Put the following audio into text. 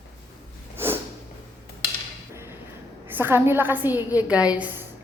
Sa kanila kasi guys,